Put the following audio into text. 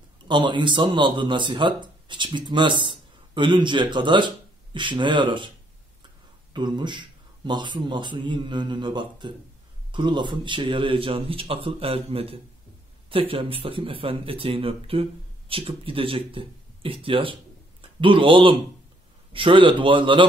Ama insanın aldığı nasihat hiç bitmez. Ölünceye kadar işine yarar. Durmuş, mahzun mahzun yine önüne baktı. Kuru lafın işe yarayacağını hiç akıl ermedi. Tekrar Müstakim Efendi'nin eteğini öptü, çıkıp gidecekti. İhtiyar, "Dur oğlum, şöyle duvarlara